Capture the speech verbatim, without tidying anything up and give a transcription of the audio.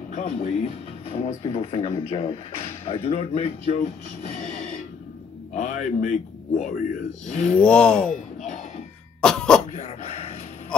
Come, Wade. Well, most people think I'm a joke. I do not make jokes. I make warriors. Whoa.